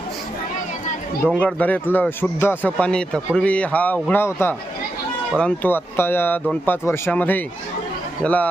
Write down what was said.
डोंगर दऱ्यातलं शुद्ध असं पाणी येतं. पूर्वी हा उघडा होता, परंतु आत्ता या 2-5 वर्षामध्ये याला.